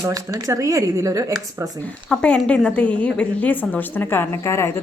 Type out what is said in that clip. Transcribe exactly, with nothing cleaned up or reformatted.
സന്തോഷത്തിന് ചെറിയ രീതിയിലൊരു എക്സ്പ്രസിങ്. അപ്പോൾ എന്റെ ഇന്നത്തെ ഈ വലിയ സന്തോഷത്തിന് കാരണക്കാരായത്.